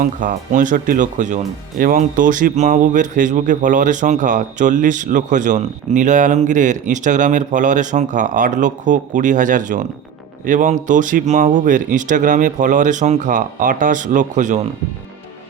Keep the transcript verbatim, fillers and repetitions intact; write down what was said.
সংখ্যা পঁয়ষট্টি লক্ষ জন এবং তৌসিফ মাহবুবের ফেসবুকে ফলোয়ারের সংখ্যা চল্লিশ লক্ষ জন। নিলয় আলমগীরের ইনস্টাগ্রামের ফলোয়ারের সংখ্যা আট লক্ষ কুড়ি হাজার জন এবং তৌসিফ মাহবুবের ইনস্টাগ্রামে ফলোয়ারের সংখ্যা আটাশ লক্ষ জন।